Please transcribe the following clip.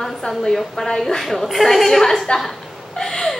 さんの酔っ払い具合をお伝えしました。